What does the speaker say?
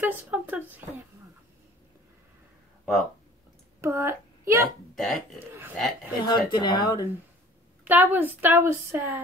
Fist bump to the camera. Well, But yeah, that They hugged it out and that was sad.